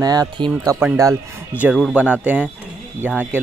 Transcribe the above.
नया थीम का पंडाल ज़रूर बनाते हैं। यहाँ के।